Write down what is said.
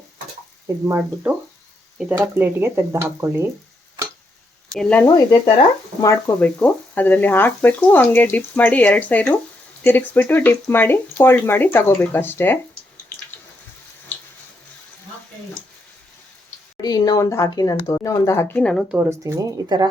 ಇದು ಮಾಡಿಬಿಟ್ಟು ಈ ಥರ ಪ್ಲೇಟ್ಗೆ ತೆಗೆದು ಹಾಕ್ಕೊಳ್ಳಿ. ಎಲ್ಲನೂ ಇದೇ ಥರ ಮಾಡ್ಕೋಬೇಕು. ಅದರಲ್ಲಿ ಹಾಕಬೇಕು, ಹಂಗೆ ಡಿಪ್ ಮಾಡಿ ಎರಡು ಸೈಡು ತಿರುಗಿಸ್ಬಿಟ್ಟು ಡಿಪ್ ಮಾಡಿ ಫೋಲ್ಡ್ ಮಾಡಿ ತಗೋಬೇಕಷ್ಟೇ. ನೋಡಿ, ಇನ್ನೂ ಒಂದು ಹಾಕಿ ನಾನು ತೋರಿಸ್ತೀನಿ. ಈ ಥರ.